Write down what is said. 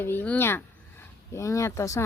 અહીંયા તો શું.